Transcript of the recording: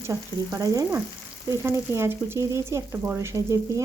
চচ্চড়ি করা যায় না। তো এখানে পেঁয়াজ কুচিয়ে দিয়েছি, একটা বড় সাইজের পেঁয়াজ।